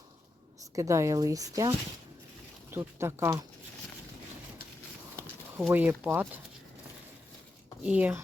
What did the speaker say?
Скидає листя. Тут така хвоєпад. І